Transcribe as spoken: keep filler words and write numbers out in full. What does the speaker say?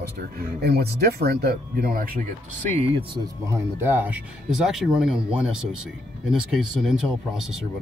Mm-hmm. And what's different that you don't actually get to see, it's, it's behind the dash, is actually running on one S O C. In this case, it's an Intel processor, but